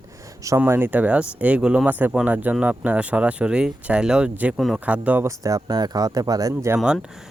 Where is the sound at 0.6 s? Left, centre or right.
Right; by 1.9 s centre.